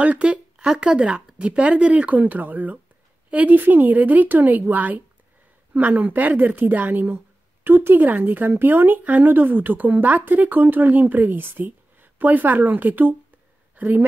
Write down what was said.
Volte accadrà di perdere il controllo e di finire dritto nei guai. Ma non perderti d'animo. Tutti i grandi campioni hanno dovuto combattere contro gli imprevisti. Puoi farlo anche tu.